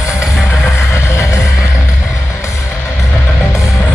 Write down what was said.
(no speech)